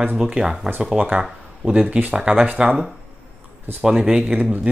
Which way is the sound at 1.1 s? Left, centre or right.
Centre.